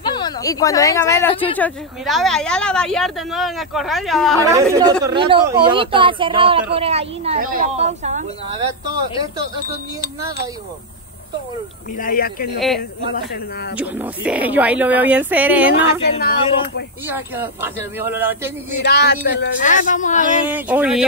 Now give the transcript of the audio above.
Vámonos. Y cuando venga a ver los chuchos. Mira, ve, allá la va a hallar de nuevo en el corral ya va. Ni los ojitos ha cerrado la pobre gallina de la pausa, ¿va? Bueno, a ver, todo esto ni es nada, hijo. Mira, ya que no va a hacer nada. Yo no sé, yo ahí lo veo bien sereno. No va a hacer nada, vos, pues. Y ya que fácil, mijo, lo tenis. Mira, Ah, vamos a ver. Oye.